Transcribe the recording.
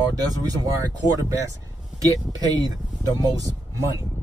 There's a reason why quarterbacks get paid the most money.